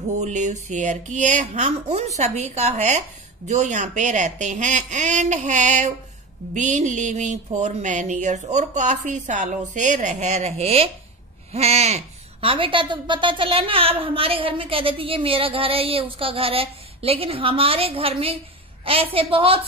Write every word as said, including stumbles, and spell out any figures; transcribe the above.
Who lives here, की है हम उन सभी का है जो यहाँ पे रहते हैं। And have been living for many years, और काफी सालों से रह रहे हैं। हाँ बेटा, तो पता चला ना। अब हमारे घर में कह देती ये मेरा घर है, ये उसका घर है, लेकिन हमारे घर में ऐसे बहुत।